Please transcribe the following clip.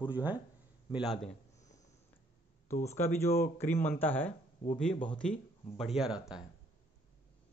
जो है मिला दें, तो उसका भी जो क्रीम बनता है वो भी बहुत ही बढ़िया रहता है।